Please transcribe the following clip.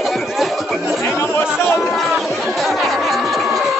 Ain't no more soda.